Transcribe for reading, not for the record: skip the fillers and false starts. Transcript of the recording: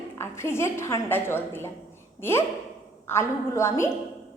আর ফ্রিজের ঠান্ডা জল দিলাম। দিয়ে আলুগুলো আমি